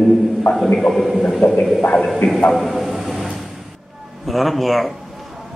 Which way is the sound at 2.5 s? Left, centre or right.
Centre.